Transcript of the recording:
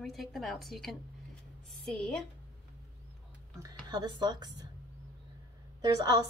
Let me take them out so you can see how this looks. There's also